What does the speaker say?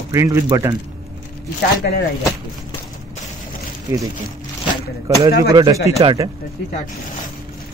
Print with button. ये चार colour आएंगे आपके। ये देखिए। चार कलर। कलर भी पूरा डस्टी चार्ट है। Dusty chart.